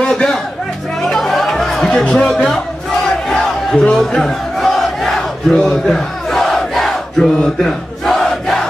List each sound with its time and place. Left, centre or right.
0.0 s music: centre
1.0 s chatter: centre
3.3 s a sound: centre
3.9 s battle cry: centre
5.5 s battle cry: centre
5.9 s battle cry: centre